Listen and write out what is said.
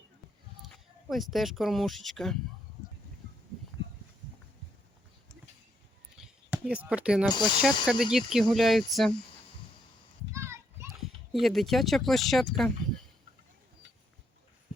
Ось теж кормушечка. Є спортивна площадка, де дітки гуляються. Є дитяча площадка.